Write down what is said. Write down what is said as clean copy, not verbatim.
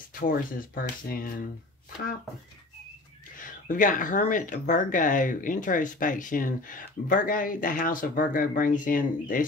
Taurus's person. Pop. We've got Hermit, Virgo, introspection. Virgo, the house of Virgo brings in this.